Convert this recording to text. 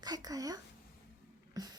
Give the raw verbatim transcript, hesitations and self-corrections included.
칼카예요?